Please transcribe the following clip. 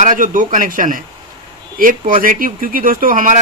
जो दो कनेक्शन है, एक पॉजिटिव, क्योंकि दोस्तों हमारा